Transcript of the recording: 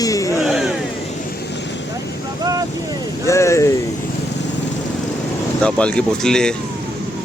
जय. आता पालखी पोचली.